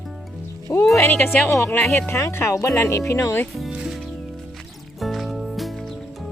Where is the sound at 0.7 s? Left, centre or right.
Left.